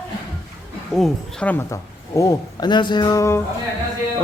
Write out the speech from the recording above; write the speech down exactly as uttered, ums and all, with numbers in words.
오, 사람 많다. 오, 안녕하세요. 네, 안녕하세요.